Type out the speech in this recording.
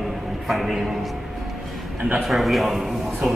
at like 5 a.m. And that's where we all, so.